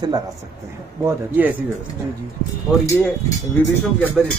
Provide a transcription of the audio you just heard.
लगा सकते हैं। बहुत अच्छा। ये ऐसी व्यवस्था है। जी। और ये विदेशों के अंदर।